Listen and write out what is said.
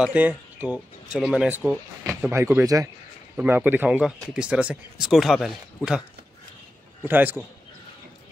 आते हैं। तो चलो मैंने इसको तो भाई को भेजा है और मैं आपको दिखाऊंगा कि किस तरह से इसको उठा, पहले उठा उठा इसको।